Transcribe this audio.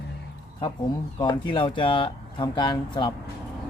ครับผมก่อนที่เราจะทำการสลับ